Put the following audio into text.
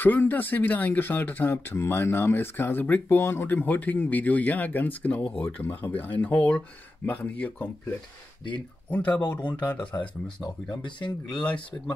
Schön, dass ihr wieder eingeschaltet habt. Mein Name ist Kasi Brickborn und im heutigen Video, ja ganz genau, heute machen wir einen Haul, machen hier komplett den Unterbau drunter. Das heißt, wir müssen auch wieder ein bisschen Gleisbett machen.